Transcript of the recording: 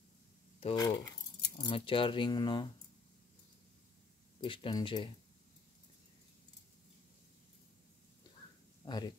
તો આમાં 4 રિંગનો પિસ્ટન છે આ રીતે.